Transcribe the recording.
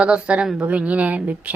Dostlarım, bugün yine mükemmel.